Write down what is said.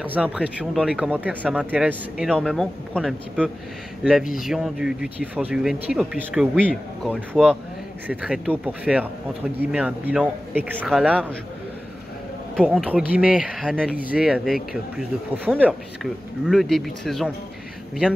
Impressions dans les commentaires, ça m'intéresse énormément, comprendre un petit peu la vision du Tifoso Juventino, puisque oui, encore une fois, c'est très tôt pour faire entre guillemets un bilan extra large, pour entre guillemets analyser avec plus de profondeur, puisque le début de saison vient de